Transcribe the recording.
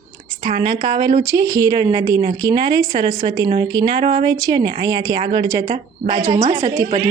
સ્થાનક આવેલું છે. હિરણ નદીના કિનારે સરસ્વતીનો કિનારો આવે છે અને અહીંયાથી આગળ જતા બાજુમાં સતીપદ.